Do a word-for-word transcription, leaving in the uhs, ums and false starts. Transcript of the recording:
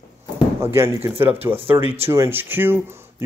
Again, you can fit up to a thirty-two inch cue.